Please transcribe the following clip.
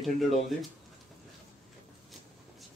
800 only.